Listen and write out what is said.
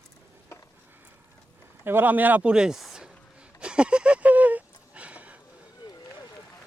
এবার আমি আর আপু রেস।